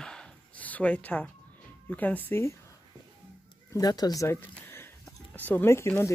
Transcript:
Sweater. You can see that is it. So make you know.